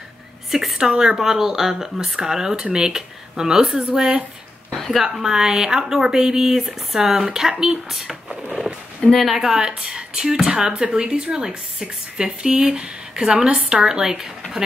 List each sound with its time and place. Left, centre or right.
0.5 s speech: centre
0.8 s speech: centre
4.7 s speech: centre
5.0 s speech: centre
9.1 s a woman's voice: centre
9.4 s speech: centre